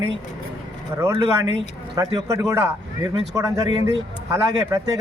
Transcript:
రోడ్లు కానీ ప్రతి ఒక్కటి కూడా నిర్మించుకోవడం జరిగింది. అలాగే ప్రత్యేక.